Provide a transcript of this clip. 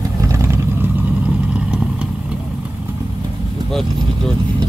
Super Dodge.